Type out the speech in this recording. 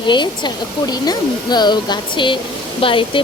করি না গাছে বা এতে।